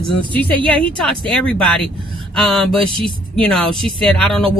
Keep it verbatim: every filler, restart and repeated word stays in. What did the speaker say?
And she said, yeah, he talks to everybody. Um, but she, you know, she said, I don't know.